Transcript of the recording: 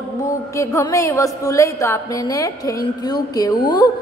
Notebook કે ગમે એ વસ્તુ લઈ તો આપણે એને thank you કહેવું.